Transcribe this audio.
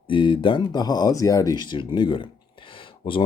daha az yer değiştirdiğine göre. O zaman